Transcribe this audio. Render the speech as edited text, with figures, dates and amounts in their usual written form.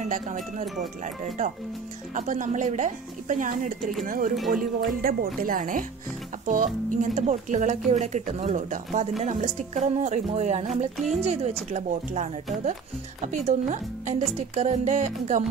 ഉണ്ടാക്കാൻ പറ്റുന്ന ഒരു ബോട്ടിലായിട്ട് കേട്ടോ. അപ്പോൾ നമ്മളിവിടെ ഇപ്പം ഞാൻ എടുത്തിരിക്കുന്നത് ഒരു ഒലിവ് ഓയിലിന്റെ ബോട്ടിലാണ്. അപ്പോൾ ഇങ്ങനത്തെ ബോട്ടിലുകളൊക്കെ ഇവിടെ കിട്ടുന്നുള്ളൂ കേട്ടോ. അപ്പോൾ അതിന്റെ നമ്മൾ സ്റ്റിക്കറൊന്ന് റിമൂവ് ചെയ്യുകയാണ്. നമ്മൾ ക്ലീൻ ചെയ്ത് വെച്ചിട്ടുള്ള ബോട്ടിലാണ് കേട്ടോ അത്. അപ്പോൾ ഇതൊന്ന് അതിന്റെ സ്റ്റിക്കറിന്റെ ഗം